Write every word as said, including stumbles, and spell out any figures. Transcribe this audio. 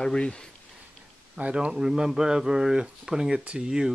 I re I don't remember ever putting it to use.